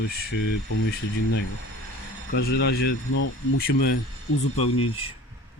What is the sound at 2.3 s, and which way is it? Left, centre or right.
Speech, left.